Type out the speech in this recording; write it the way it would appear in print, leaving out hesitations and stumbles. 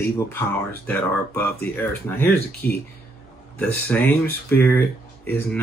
Evil powers that are above the earth. Now here's the key. The same spirit is